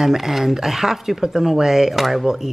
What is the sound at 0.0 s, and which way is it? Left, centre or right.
Speech, centre.